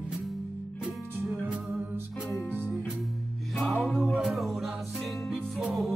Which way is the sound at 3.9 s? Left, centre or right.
Centre.